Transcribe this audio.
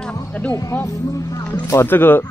ກະດູກພ້ອມ。 哇，这个。